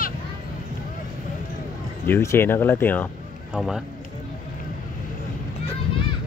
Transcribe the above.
Giữ xe nó có lấy tiền không? Không hả?